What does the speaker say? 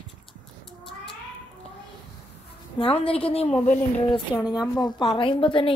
ഞാൻ വന്നിരിക്കുന്ന ഈ മൊബൈൽ ഇൻട്രസ്റ്റാണ്. ഞാൻ പറയുമ്പോൾ തന്നെ.